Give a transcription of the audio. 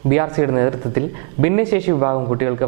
BRCയുടെ നേതൃത്വത്തിൽ ഭിന്നശേഷി വിഭാഗം കുട്ടികൾക്ക്.